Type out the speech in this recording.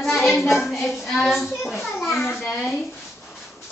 Enda, enda dai.